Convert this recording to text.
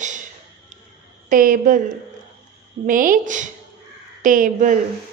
Table, मेज, table.